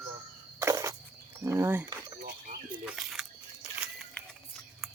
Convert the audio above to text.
อ้ย